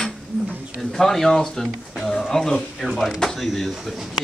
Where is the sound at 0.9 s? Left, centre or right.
Centre.